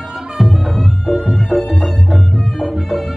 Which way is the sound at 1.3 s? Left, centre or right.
Centre.